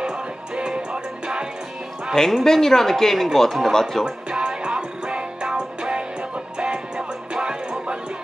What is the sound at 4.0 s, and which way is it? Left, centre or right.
Music, right.